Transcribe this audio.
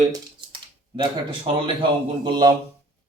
দেখো, একটা সরলরেখা অঙ্কন করলাম।